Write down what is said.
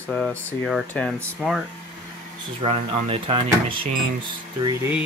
CR10 Smart. This is running on the Tiny Machines 3D.